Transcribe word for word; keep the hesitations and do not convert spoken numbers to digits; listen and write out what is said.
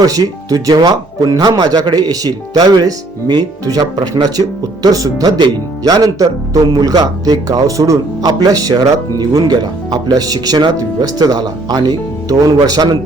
वर्षी तू जेव्हा पुन्हा माझ्याकडे येशील, त्यावेळेस मी तुझ्या प्रश्नाचे उत्तर सुद्धा देईन. यानंतर तो मुलगा ते गाव सोडून आपल्या शहरात निघून गेला. आपल्या शिक्षणात व्यस्त झाला आणि दोन वर्षानंतर.